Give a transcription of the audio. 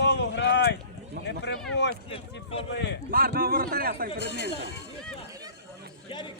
Футболу грай! Не привозьте ці фоли! Марк, до воротаря стань перед ним там.